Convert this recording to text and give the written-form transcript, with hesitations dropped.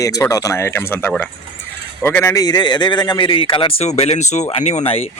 Export అవుతున్నాయి items అంతా కూడా. ఓకేనండి. అదేవిధంగా మీరు ఈ కలర్స్, బెలూన్స్ అన్నీ ఉన్నాయి.